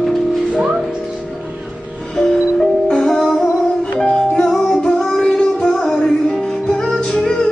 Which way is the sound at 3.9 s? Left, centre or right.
Left.